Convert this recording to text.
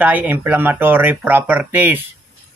Anti-inflammatory properties.